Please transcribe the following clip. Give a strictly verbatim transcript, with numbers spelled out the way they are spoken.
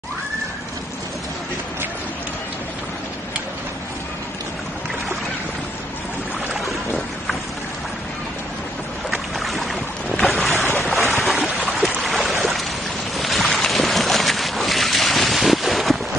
(no speech)